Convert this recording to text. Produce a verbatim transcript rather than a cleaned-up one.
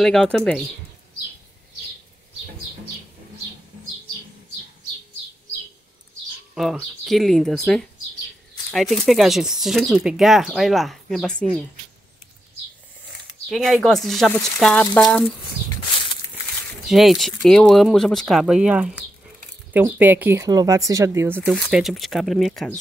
Legal também. Ó, que lindas, né? Aí tem que pegar, gente. Se a gente não pegar, olha lá, minha bacinha. Quem aí gosta de jabuticaba? Gente, eu amo jabuticaba. E ai, tem um pé aqui, louvado seja Deus, eu tenho um pé de jabuticaba na minha casa.